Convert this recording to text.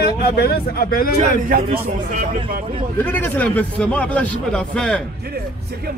À Berlin, c'est à Berlin. Tu as déjà vu son argent. Je dis que c'est l'investissement, après un chiffre d'affaires.